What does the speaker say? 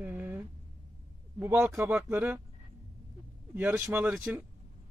Bu bal kabakları yarışmalar için.